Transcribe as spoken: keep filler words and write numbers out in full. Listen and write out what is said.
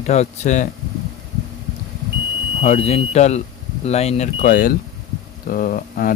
এটা হচ্ছে হরিজন্টাল লাইনের কয়েল। তো আর।